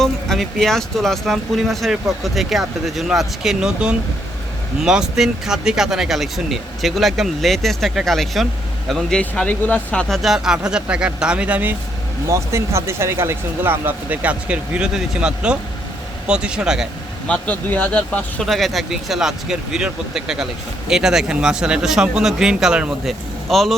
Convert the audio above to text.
আমি পিয়াস চলে আসলাম পূর্ণিমা শাড়ির পক্ষ থেকে আপনাদের জন্য আজকে নতুন মসলিন খাদ্য কাতানের কালেকশন নিয়ে, যেগুলো একদম লেটেস্ট একটা কালেকশন এবং যেই শাড়িগুলো 7000 8000 টাকার দামি দামি মসলিন খাদ্য শাড়ি কালেকশনগুলো আমরা আপনাদেরকে আজকের ভিডিওতে দিচ্ছি মাত্র 2500 টাকায়, মাত্র 2500 টাকায় থাকবে ইনশাল্লাহ আজকের ভিডিওর প্রত্যেকটা কালেকশন। এটা দেখেন মাশাআল্লাহ, এটা সম্পূর্ণ গ্রিন কালারের মধ্যে অল।